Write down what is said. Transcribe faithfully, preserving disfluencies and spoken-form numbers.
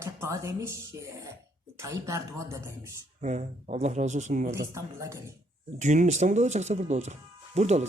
K K demiş, e, Tayyip Erdoğan da demiş. He, Allah razı olsun O da bunlardan. İstanbul'a geliyor. Düğünün İstanbul'da olacaksa burada olacak. Burada olacak.